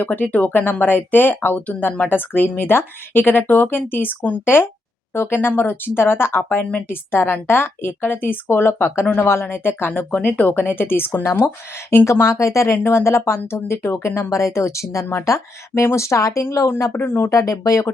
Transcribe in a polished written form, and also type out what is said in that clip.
1 token number అయితే అవుతుందన్నమాట screen మీద. ఇక్కడ టోకెన్ తీసుకుంటే టోకెన్ నెంబర్ వచ్చిన తర్వాత అపాయింట్మెంట్ ఇస్తారంట. ఎక్కడ తీసుకోవాలో పక్కనున్న వాళ్ళనైతే కనుక్కొని టోకెన్ అయితే తీసుకున్నాము. ఇంకా మాకైతే 219 టోకెన్ నెంబర్ అయితే వచ్చిందనమాట. మేము స్టార్టింగ్లో ఉన్నప్పుడు 171.